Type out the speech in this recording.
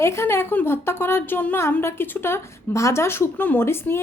এখানে এখন ভর্তা করার জন্য আমরা কিছুটা ভাজা শুকনো মরিচ নিয়ে